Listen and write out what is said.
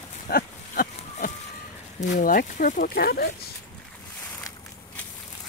You like purple cabbage?